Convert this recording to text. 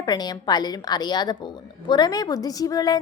പ്രണയം പലരും അറിയാതെ പോകുന്നു. പുറമേ ബുദ്ധിജീവികളായി.